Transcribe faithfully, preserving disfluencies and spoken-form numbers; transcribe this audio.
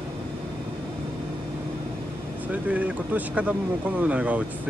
それで今年からもコロナが落ち着